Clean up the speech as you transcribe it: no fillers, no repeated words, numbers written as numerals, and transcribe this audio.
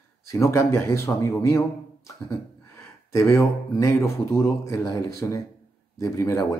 Si no cambias eso, amigo mío, te veo negro futuro en las elecciones de primera vuelta.